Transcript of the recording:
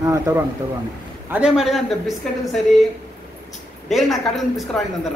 தருவாங்க தருவாங்க. அதே மாதிரி தான் இந்த பிஸ்கட்டும் சரி, டெய்லி நான் கடையிலேருந்து பிஸ்கட் வாங்கி தந்துடுறேன்.